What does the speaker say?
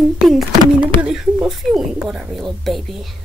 Things to me to really hurt my feelings. Whatever, you little baby.